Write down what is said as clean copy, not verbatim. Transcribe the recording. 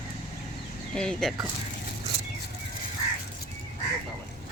এই দেখো।